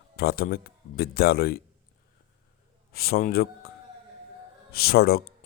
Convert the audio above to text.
প্রাথমিক বিদ্যালয় সংযোগ সড়ক।